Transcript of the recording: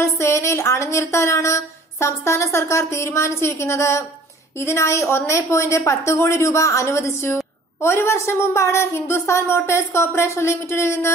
സേനയിൽ അണിനിരത്താനാണ് സംസ്ഥാന സർക്കാർ തീരുമാനിച്ചിരിക്കുന്നത്. ഇതിനായി 1.10 കോടി രൂപ അനുവദിച്ചു. ഒരു വർഷം മുമ്പാണ് ഹിന്ദുസ്ഥാൻ മോട്ടോഴ്സ് കോർപ്പറേഷൻ ലിമിറ്റഡിൽ നിന്ന്